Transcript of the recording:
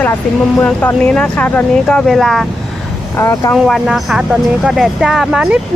ตลาดสี่มุมเมืองตอนนี้นะคะ ตอนนี้ก็เวลา กลางวันนะคะ ตอนนี้ก็แดดจ้ามานิด